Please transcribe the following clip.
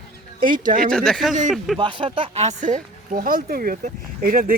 এইটা আমি দেখছি যে এই বাসাটা আছে বহাল তবিয়তে, এটা।